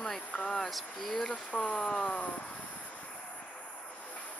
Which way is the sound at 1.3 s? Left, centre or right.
Centre.